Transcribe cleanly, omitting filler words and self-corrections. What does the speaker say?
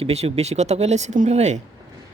কি বেশি বেশি কথা কইলেছি তোমরা রে?